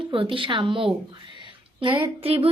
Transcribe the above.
প্রতিসাম্য, মানে ত্রিভুজ।